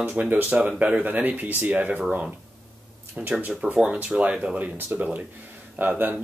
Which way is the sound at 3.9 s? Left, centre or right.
Right.